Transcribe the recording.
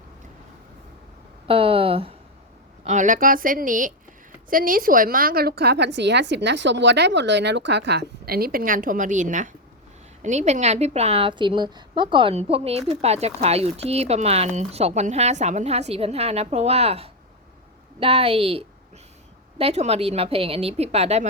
แล้วก็เส้นนี้ เส้นนี้สวยมากค่ะลูกค้า1,450นะสวมหัวได้หมดเลยนะลูกค้าค่ะ อันนี้เป็นงานทัวมารีนนะ อันนี้เป็นงานพี่ปลาฝีมือ เมื่อก่อนพวกนี้พี่ปลาจะขายอยู่ที่ประมาณ 2,500 3,500 4,500นะ เพราะว่า ได้ทัวมารีนมาเพลง อันนี้พี่ปลาได้มา